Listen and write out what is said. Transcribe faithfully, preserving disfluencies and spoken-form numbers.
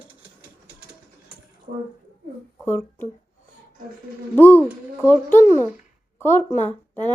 Korktun mu? Korktum. Bu korktun mu? Korkma. Ben